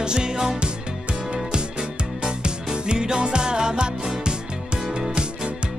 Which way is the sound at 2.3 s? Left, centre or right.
Right.